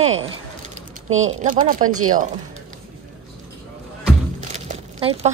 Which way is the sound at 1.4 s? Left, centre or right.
Right.